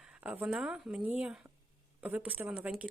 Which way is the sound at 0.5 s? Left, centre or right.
Centre.